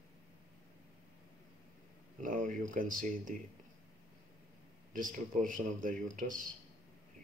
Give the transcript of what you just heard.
Now you can see the distal portion of the uterus.